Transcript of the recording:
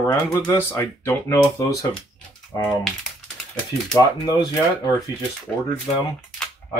Around with this. I don't know if those have, if he's gotten those yet or if he just ordered them.